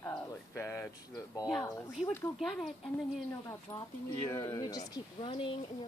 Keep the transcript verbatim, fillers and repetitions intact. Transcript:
Of, Like fetch, the balls. Yeah, he would go get it, and then he didn't know about dropping it. And he'd Yeah, yeah. just keep running, and you're